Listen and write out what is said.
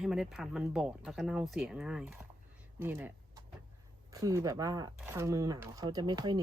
ให้เมล็ดพันธุ์มันบอดแล้วก็เน่าเสียง่าย นี่แหละ คือแบบว่าทางเมืองหนาวเขาจะไม่ค่อย